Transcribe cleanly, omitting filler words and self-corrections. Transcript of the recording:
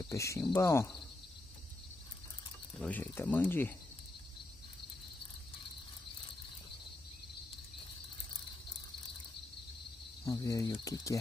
Peixinho bom. Pelo jeito é mandi. Vamos ver aí o que que é.